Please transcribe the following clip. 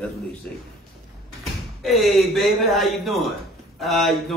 That's what they say. Hey, baby, how you doing? How you doing?